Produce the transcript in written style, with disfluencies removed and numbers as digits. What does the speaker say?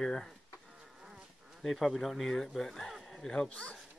Here. They probably don't need it, but it helps.